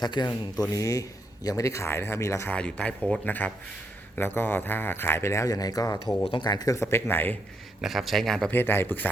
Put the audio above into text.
ถ้าเครื่องตัวนี้ยังไม่ได้ขายนะครับมีราคาอยู่ใต้โพสต์นะครับ แล้วก็ถ้าขายไปแล้วยังไงก็โทรต้องการเครื่องสเปคไหนนะครับ ใช้งานประเภทใดปรึกษา